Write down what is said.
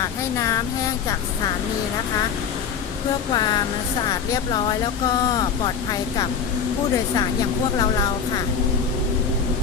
ให้น้ำแห้งจากสถานีนะคะ เพื่อความสะอาดเรียบร้อยแล้วก็ปลอดภัยกับผู้โดยสารอย่างพวกเราๆค่ะ